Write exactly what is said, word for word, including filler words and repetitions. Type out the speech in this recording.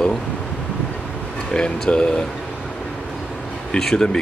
And uh, he shouldn't be.